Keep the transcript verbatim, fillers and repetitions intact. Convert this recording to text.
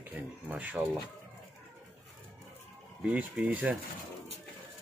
माशाअल्लाह बीस पीस है।